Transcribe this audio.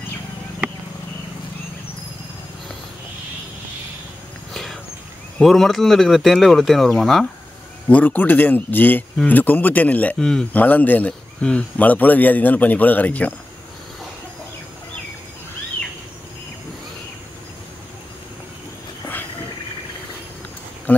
ஒரு மரத்துலேருந்து எடுக்கிற தேனில் ஒரு தேன் வருமாண்ணா? ஒரு கூட்டு தேன் ஜி. இது கொம்பு தேன் இல்லை, மலந்தேன். மழை போல் வியாதி தான், பனி போல் கரைக்கும்.